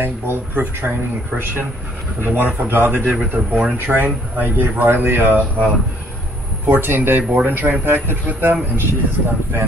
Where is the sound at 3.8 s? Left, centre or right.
Right.